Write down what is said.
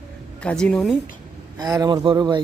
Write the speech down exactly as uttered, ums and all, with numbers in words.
Cousin অনিক আর আমার বড় ভাই।